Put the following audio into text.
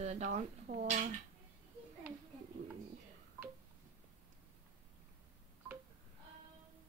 The dance floor.